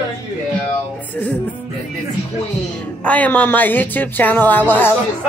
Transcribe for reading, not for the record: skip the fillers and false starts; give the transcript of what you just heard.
I am on my YouTube channel. I will have.